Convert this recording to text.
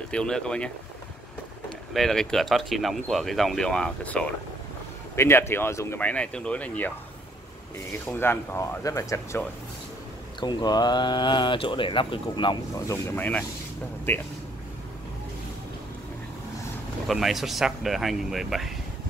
Tiêu nữa các bác nhé. Đây là cái cửa thoát khí nóng của cái dòng điều hòa cửa sổ này. Bên Nhật thì họ dùng cái máy này tương đối là nhiều, thì cái không gian của họ rất là chật chội, không có chỗ để lắp cái cục nóng, họ dùng cái máy này rất là tiện. Một con máy xuất sắc đời 2017.